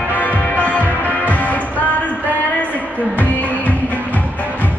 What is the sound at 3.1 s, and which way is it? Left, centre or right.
Music, left.